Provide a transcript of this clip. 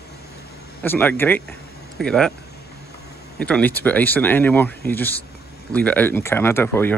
Isn't that great? Look at that. You don't need to put ice in it anymore. You just leave it out in Canada while you're